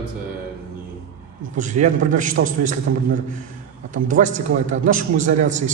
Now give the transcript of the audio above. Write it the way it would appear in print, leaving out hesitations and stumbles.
Не... Слушай, я, например, считал, что если там, например, там два стекла, это одна шумоизоляция.